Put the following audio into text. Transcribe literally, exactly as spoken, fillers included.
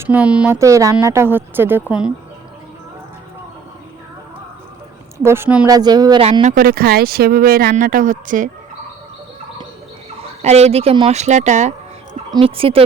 বৈষ্ণব মতে রান্নাটা হচ্ছে। দেখুন, বৈষ্ণবরা যেভাবে রান্না করে খায় সেভাবে রান্নাটা হচ্ছে। আর এইদিকে মশলাটা মিক্সিতে।